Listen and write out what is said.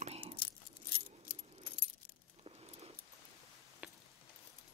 Me.